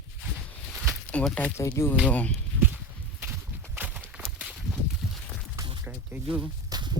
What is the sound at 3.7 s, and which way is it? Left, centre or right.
Clip-clop, right.